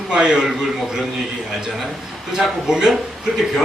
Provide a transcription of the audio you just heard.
흑마의 얼굴 뭐 그런 얘기 알잖아요. 그 자꾸 보면 그렇게.